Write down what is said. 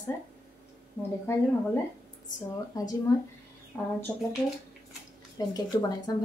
আছে, মই দেখুৱাই যাম আগলৈ। চ' আজি মই চকলেটৰ পেনকেকটো বনাই চাম।